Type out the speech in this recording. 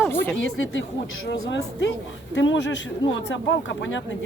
Якщо ти хочеш розвести, ти можеш, ну, ця балка, понятне.